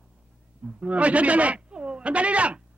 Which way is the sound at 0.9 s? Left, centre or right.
Right.